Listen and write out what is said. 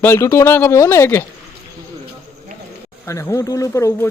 બલ તૂટવો ના ખપે હો ને એકે. અને હું ટૂલ ઉપર ઊભો.